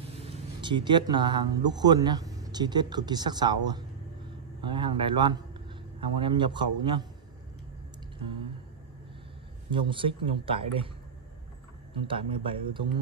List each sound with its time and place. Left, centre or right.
0.6 s a man's voice: centre
9.7 s a man's voice: centre
11.9 s a man's voice: centre